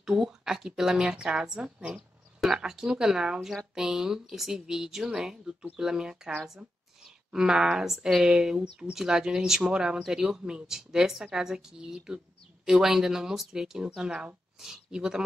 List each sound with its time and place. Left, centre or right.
0.0 s speech: centre
2.0 s speech: centre